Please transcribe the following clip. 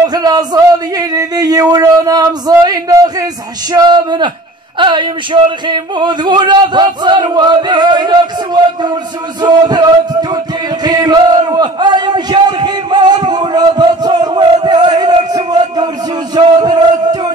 Xlaṣ ad yili di yiwlan amẓayn xis ḥeccamen. Ay mcarx immut ula d aṭarwa di naqs wadur s usudrat tuti qimarwa. Ay mcarx immut ula d aṭarwa di naqs wadur s usudrat.